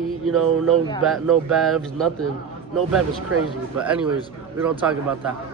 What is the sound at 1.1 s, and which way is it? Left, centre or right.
Speech, centre.